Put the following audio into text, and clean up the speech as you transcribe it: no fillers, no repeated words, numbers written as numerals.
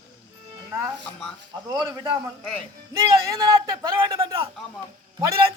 அண்ணா, அம்மா. அதோடு விடாமல் நீங்கள் இந்த நாட்டை பெற வேண்டும் என்றால் ஆமாம். 12.